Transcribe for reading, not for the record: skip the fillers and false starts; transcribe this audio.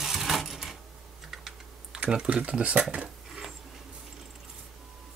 Gonna put it to the side.